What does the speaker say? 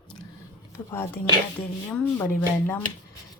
இப்போ பார்த்தீங்கன்னா தெரியும், வடிவெல்லாம்.